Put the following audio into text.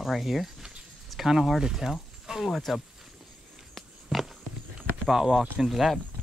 Right here. It's kind of hard to tell. Oh, it's a about walked into that.